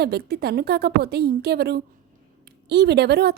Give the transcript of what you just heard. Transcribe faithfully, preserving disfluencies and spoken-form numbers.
వ్యక్తి తను కాకపోతే ఇంకెవరు? ఈవిడెవరో?